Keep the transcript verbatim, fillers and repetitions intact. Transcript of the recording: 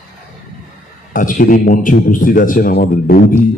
আজকের এই মঞ্চে উপস্থিত আছেন আমাদের বৌদি।